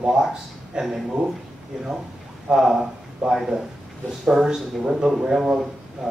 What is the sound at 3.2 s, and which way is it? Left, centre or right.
Speech, right.